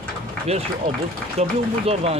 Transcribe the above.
Pierwszy obóz to był budowany.